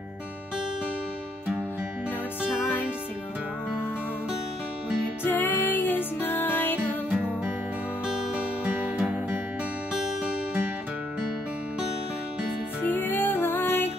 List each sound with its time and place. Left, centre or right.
5.2 s music: left
8.6 s music: right
12.8 s music: left